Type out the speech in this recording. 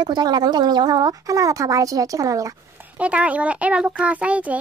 고정이라든지 아니면 영상으로 하나하나 다 말해주셔야지 가능합니다. 일단 이거는 일반 포카 사이즈예요.